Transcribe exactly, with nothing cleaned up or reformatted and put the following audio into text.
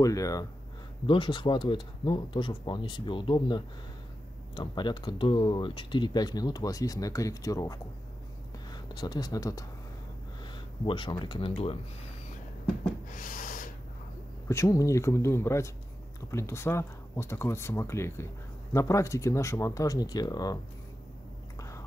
Более дольше схватывает, но тоже вполне себе удобно. Там порядка до четыре-пять минут у вас есть на корректировку. То, соответственно, этот больше вам рекомендуем. Почему мы не рекомендуем брать плинтуса вот с такой вот самоклейкой? На практике наши монтажники